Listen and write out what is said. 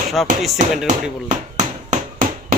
সবটি সিমেন্টের খুঁটি বলল।